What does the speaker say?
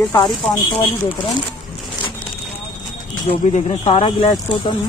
ये सारी 500 वाली देख रहे हैं, जो भी देख रहे हैं सारा ग्लास कॉटन है।